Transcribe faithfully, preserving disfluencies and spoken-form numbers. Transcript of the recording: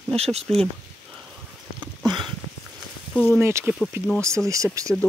Ми ще вспіємо. Полунички попідносилися після.